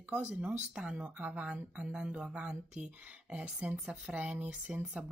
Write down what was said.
Le cose non stanno andando avanti senza freni, senza.